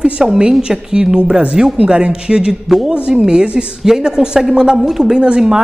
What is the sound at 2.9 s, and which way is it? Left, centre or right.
Speech, right.